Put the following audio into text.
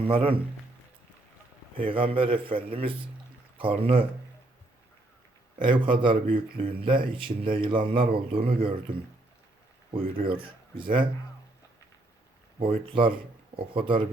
Yılanların Peygamber Efendimiz karnı ev kadar büyüklüğünde içinde yılanlar olduğunu gördüm buyuruyor bize. Boyutlar o kadar.